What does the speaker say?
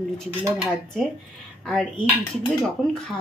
লুচিগুলো ভাজছে। আর এই লুচিগুলো যখন